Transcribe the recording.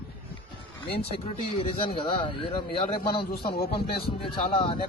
Main security reason కదా. ఇవాళ రేపు మనం చూస్తాం, ఓపెన్ ప్లేస్ ఉంది, చాలా అనేక.